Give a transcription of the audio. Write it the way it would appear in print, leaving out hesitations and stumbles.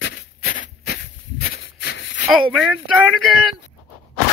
Oh man, down again!